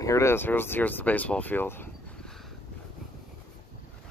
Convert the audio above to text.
Here it is. Here's the baseball field.